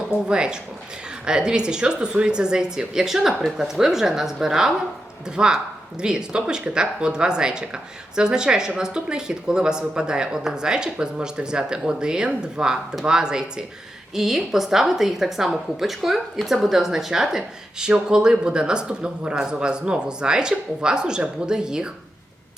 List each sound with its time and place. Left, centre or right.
0.3 s a woman's voice: centre